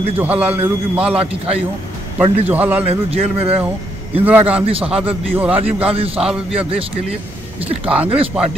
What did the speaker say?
पंडित जवाहरलाल नेहरू की माँ लाठी खाई हो, पंडित जवाहरलाल नेहरू जेल में रहे हो, इंदिरा गांधी शहादत दी हो, राजीव गांधी शहादत दिया देश के लिए। इसलिए कांग्रेस पार्टी।